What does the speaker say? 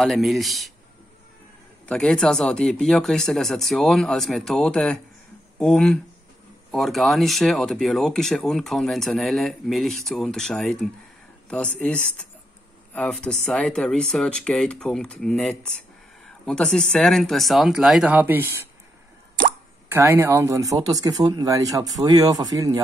Milch. Da geht es also die Biokristallisation als Methode, um organische oder biologische unkonventionelle Milch zu unterscheiden. Das ist auf der Seite researchgate.net. Und das ist sehr interessant. Leider habe ich keine anderen Fotos gefunden, weil ich habe früher, vor vielen Jahren,